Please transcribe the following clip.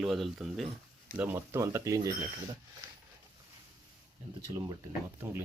వదులుతుంది. ఇదో మొత్తం అంతా క్లీన్ చేసినట్టు కదా, ఎంత చిలుము పట్టింది మొత్తం క్లీన్.